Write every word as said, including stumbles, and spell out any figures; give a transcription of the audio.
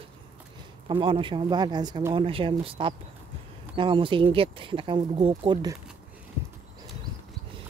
Kamao na siya mabalance, kamao na siya mo stop. Naka mo singgit, naka mo gukod.